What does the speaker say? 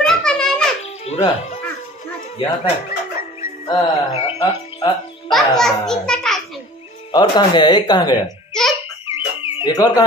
पूरा बनाना। पूरा? यहाँ तक। बस इतना। और कहाँ गया? एक कहाँ गया? एक और कहाँ?